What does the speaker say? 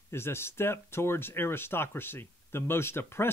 is a step towards aristocracy. The most oppressive